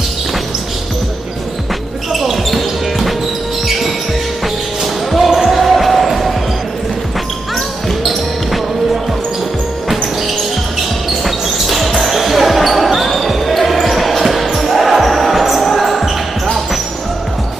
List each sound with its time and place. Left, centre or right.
2.1 s basketball bounce: centre
5.1 s basketball bounce: centre
8.0 s basketball bounce: centre
11.2 s basketball bounce: centre